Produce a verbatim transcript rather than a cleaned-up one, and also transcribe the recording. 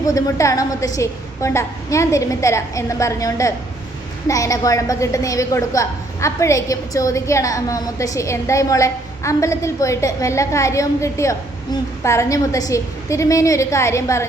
ബുദ്ധിമുട്ടാണോ മുത്തശ്ശി? കൊണ്ടാ ഞാൻ തിരുമ്മിത്തരാം എന്നും പറഞ്ഞുകൊണ്ട് നയന കുഴമ്പൊക്കെ ഇട്ട് നീവി കൊടുക്കുക. അപ്പോഴേക്കും ചോദിക്കുകയാണ് മുത്തശ്ശി, എന്തായി മോളെ, അമ്പലത്തിൽ പോയിട്ട് വല്ല കാര്യവും കിട്ടിയോ? പറഞ്ഞു മുത്തശ്ശി, തിരുമേനി ഒരു കാര്യം പറഞ്ഞു.